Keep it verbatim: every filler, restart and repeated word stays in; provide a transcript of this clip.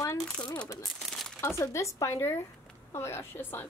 One, so let me open this. Also, this binder, oh my gosh, it's not.